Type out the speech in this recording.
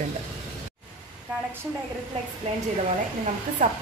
Connection ഡയഗ്രത്തിൽ explain ചെയ്ത പോലെ ഇനി നമുക്ക്.